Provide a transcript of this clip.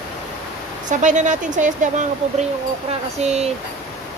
Sabay na natin sa isda mga kapobre yung okra kasi.